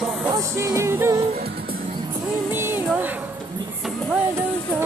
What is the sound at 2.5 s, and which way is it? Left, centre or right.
Music, centre.